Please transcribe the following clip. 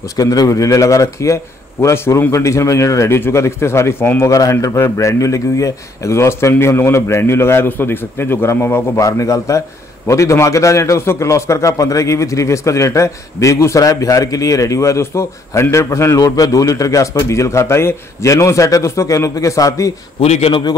उसके अंदर रिले लगा रखी है। पूरा शोरूम कंडीशन में जनरेटर रेडी हो चुका है। देखते हैं सारी फॉर्म वगैरह 100% ब्रांड न्यू लगी हुई है। एग्जॉस्ट फैन भी हम लोगों ने ब्रांड न्यू लगाया दोस्तों, देख सकते हैं, जो गर्म हवा को बाहर निकालता है। बहुत ही धमाकेदार जनरेटर दोस्तों, किर्लोस्कर का 15 kV 3 phase का जनरेटर है। बेगूसराय बिहार के लिए रेडी हुआ है दोस्तों। 100% लोड पे 2 लीटर के आसपास डीजल खाता है। ये जेन्युइन सेट है दोस्तों, कैनोपी के साथ ही पूरी कैनोपी को।